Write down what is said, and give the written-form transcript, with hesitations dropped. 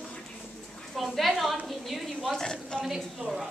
From then on, he knew he wanted to become an explorer.